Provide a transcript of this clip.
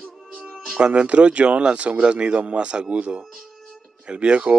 Cuando entró John lanzó un graznido más agudo. El viejo